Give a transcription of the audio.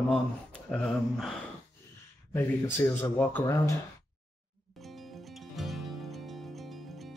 On. Maybe you can see as I walk around.